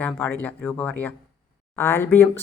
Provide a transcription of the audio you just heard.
പാടില്ല, രൂപ പറയാ. ആൽബിയും.